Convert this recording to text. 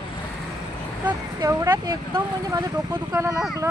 तर तेवढ्यात एकदम म्हणजे माझं डोकं दुखायला लागलं.